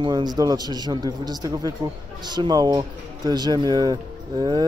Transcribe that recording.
Mówiąc, do lat 60. XX wieku trzymało tę ziemię.